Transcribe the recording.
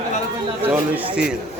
John Steel.